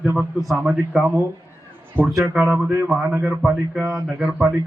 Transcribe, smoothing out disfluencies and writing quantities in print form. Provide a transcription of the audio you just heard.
माध्यमातून सामाजिक काम हो, पुढच्या काळामध्ये महानगरपालिका, नगरपालिका.